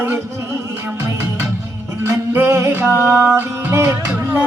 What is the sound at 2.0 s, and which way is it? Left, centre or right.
Music, right.